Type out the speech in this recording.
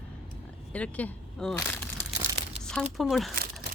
이렇게 상품을.